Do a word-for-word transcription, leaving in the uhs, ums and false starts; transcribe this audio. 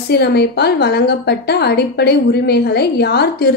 அரசியலமைப்பால் வழங்கப்பட்ட அடிப்படை உரிமைகளை யார்?